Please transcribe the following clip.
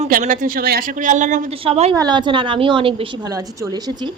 কেমন আছেন সবাই? আশা করি আল্লাহর রহমতে সবাই ভালো আছেন, আর আমিও অনেক বেশি ভালো আছি। চলে এসেছি।